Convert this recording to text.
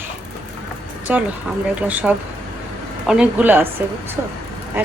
চলো আমরা এগুলো সব অনেকগুলো আছে বুঝছো।